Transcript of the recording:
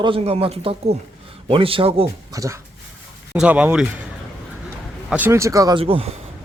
떨어진 것만 좀 닦고 원위치 하고 가자. 공사 마무리. 아침 일찍 가가지고.